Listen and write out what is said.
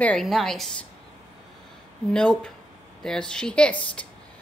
Very nice. Nope. There's she hissed.